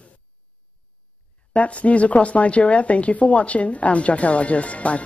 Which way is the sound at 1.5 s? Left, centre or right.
Left.